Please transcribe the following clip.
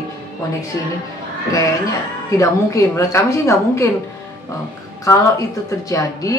koneksi ini kayaknya tidak mungkin, menurut kami sih nggak mungkin. Kalau itu terjadi.